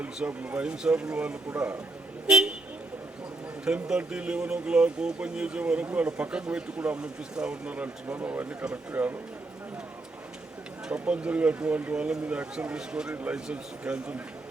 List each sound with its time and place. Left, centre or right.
0.4 s speech: centre
3.7 s speech: centre
8.1 s speech: right
10.8 s speech: centre